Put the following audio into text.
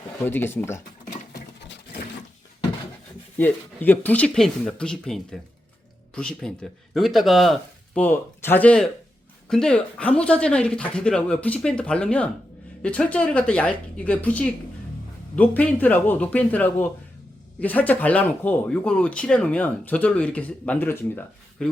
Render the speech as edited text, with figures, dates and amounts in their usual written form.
보여드리겠습니다. 예, 이게 부식 페인트입니다. 부식 페인트. 부식 페인트. 여기다가 뭐 자재, 근데 아무 자재나 이렇게 다 되더라고요. 부식 페인트 바르면 철제를 갖다 이게 부식 노페인트라고 이게 살짝 발라놓고 요거로 칠해놓으면 저절로 이렇게 만들어집니다. 그리고.